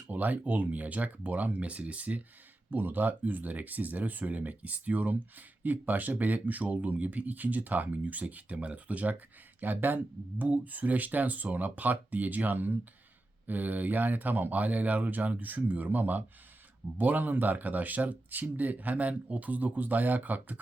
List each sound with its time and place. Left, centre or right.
0.1 s speech: right
2.6 s speech: right